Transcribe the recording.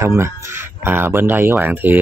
Không nè. Bên đây các bạn thì.